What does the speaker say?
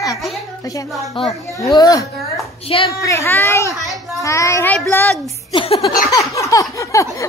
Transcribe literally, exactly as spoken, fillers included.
Oh, syempre. Oh. Wow. Siyempre, hi! Hi, hi vlogs!